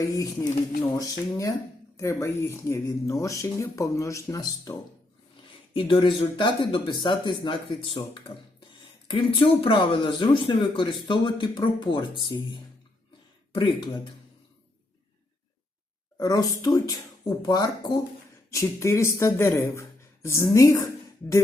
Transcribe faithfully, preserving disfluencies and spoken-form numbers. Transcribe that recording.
Їхнє відношення, треба їхнє відношення помножити на сто. І до результату дописати знак відсотка. Крім цього правила, зручно використовувати пропорції. Приклад. Ростуть у парку чотириста дерев. З них